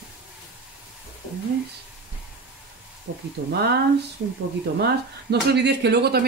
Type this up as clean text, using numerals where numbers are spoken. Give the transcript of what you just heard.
¿Ves? Un poquito más, un poquito más. No os olvidéis que luego también